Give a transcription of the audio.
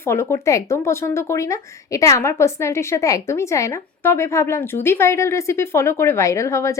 Follow করতে একদম পছন্দ করি না, এটা আমার পার্সোনালিটির সাথে একদমই যায় না। তবে ভাবলাম যদি viral recipe follow করে ভাইরাল হওয়া।